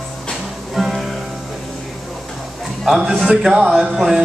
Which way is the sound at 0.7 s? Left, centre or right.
Centre.